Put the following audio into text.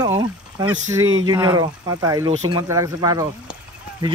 Oo. Ang si Junior, oh. Patay, lusong man talaga sa paro.